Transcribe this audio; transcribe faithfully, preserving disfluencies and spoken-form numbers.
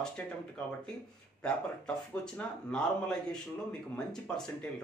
First attempt కాబట్టి paper టఫ్గా వచ్చినా నార్మలైజేషన్లో మీకు మంచి పర్సంటేజ్.